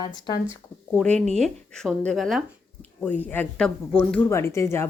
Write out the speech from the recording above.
Lunch টাঞ্চ করে নিয়ে সন্ধেবেলা ওই একটা বন্ধুর বাড়িতে যাব।